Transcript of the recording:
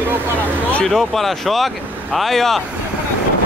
Tirou o para-choque. Aí, ó.